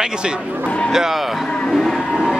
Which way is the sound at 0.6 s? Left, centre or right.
Left.